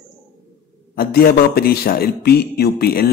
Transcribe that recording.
അധ്യാപക പരീക്ഷ LP UP.